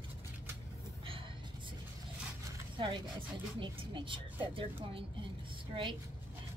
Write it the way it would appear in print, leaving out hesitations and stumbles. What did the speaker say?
Sorry guys, I just need to make sure that they're going in straight.